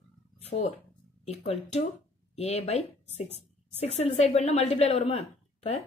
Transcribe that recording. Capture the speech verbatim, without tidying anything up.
Four equal to A by six. Six இந்த side பண்ணால் மல்டிப்ளைல வருமா? இப்போ.